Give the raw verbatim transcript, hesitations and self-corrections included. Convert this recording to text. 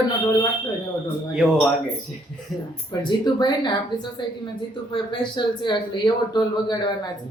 ઢોલ વાગતો હોય ને એવો ઢોલ વાગે. એવો વાગે છે. પણ જીતુભાઈ ને આપણી સોસાયટીમાં જીતુભાઈ સ્પેશિયલ છે, એટલે એવો ઢોલ વગાડવાના છે.